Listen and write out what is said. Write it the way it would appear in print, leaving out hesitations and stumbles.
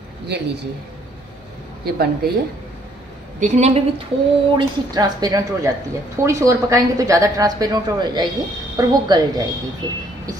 ये लीजिए, ये बन गई है। दिखने में भी थोड़ी सी ट्रांसपेरेंट हो जाती है, थोड़ी सी और पकाएंगे तो ज़्यादा ट्रांसपेरेंट हो जाएगी और वो गल जाएगी फिर।